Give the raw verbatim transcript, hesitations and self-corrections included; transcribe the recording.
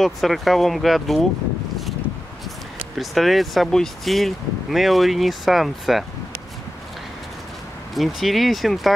Сороковом году. Представляет собой стиль неоренессанса. Интересен.